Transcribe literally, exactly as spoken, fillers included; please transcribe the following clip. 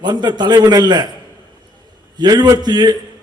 வந்த தலைவன் அல்ல. எழுபத்தி.